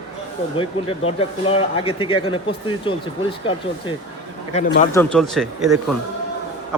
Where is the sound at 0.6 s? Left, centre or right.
Centre.